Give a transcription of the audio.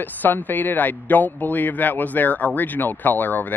Sun faded. I don't believe that was their original color over there.